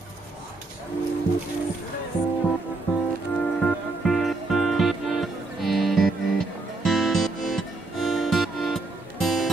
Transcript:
(no speech)